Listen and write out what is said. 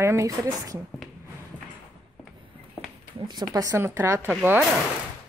É meio fresquinho. Eu tô passando trato agora.